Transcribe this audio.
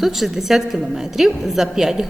60 км за 5.